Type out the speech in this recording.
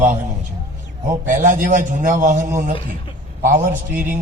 વાહનો છે. હવે પહેલાં જેવા જૂના વાહનો નથી. Power steering.